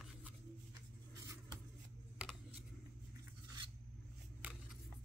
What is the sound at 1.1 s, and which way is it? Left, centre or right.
Vehicle, centre.